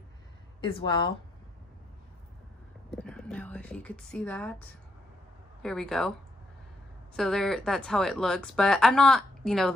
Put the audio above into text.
as well. I don't know if you could see that. There we go. So there, that's how it looks, but I'm not, you know,